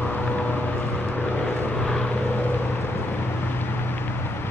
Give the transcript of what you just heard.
(no speech)